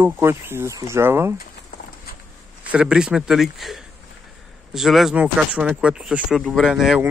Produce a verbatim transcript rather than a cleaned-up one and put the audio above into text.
Който си заслужава. Сребрист металик, железно окачване, което също е добре, не е.